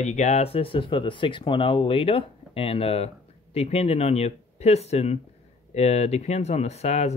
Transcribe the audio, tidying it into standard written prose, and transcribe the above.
You guys, this is for the 6.0 liter, and depending on your piston, it depends on the size.